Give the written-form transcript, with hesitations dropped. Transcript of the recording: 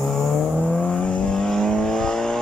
(no speech)